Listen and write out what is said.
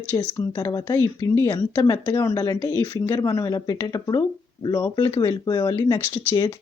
చేసుకున్న తర్వాత ఈ పిండి ఎంత మెత్తగా ఉండాలంటే ఈ ఫింగర్ మనం ఇలా పెట్టేటప్పుడు లోపలికి వెళ్ళిపోవాలి. నెక్స్ట్ చేతికి.